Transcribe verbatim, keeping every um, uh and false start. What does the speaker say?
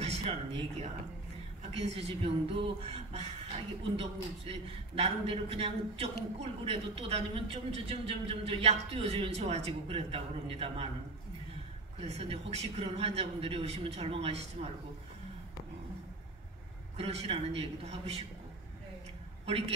하시라는 얘기야. 파킨슨병도 막 운동 나름대로 그냥 조금 꿀꿀해도 또 다니면 좀 좀 좀 좀 좀 약 띄워주면 좋아지고 그랬다고 그럽니다만. 그래서 이제 혹시 그런 환자분들이 오시면 절망하시지 말고 어, 그러시라는 얘기도 하고 싶고. 허리.